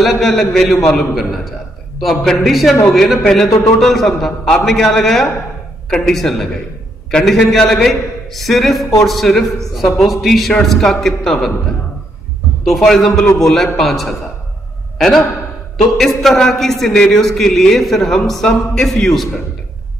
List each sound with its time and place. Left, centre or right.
0.0 s a man's voice: centre
12.6 s a man's voice: centre